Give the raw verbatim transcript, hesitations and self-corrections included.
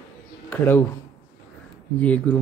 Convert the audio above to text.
खड़ऊ। ये गुरु।